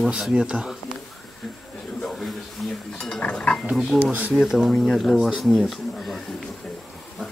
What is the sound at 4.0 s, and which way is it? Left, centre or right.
Speech, right.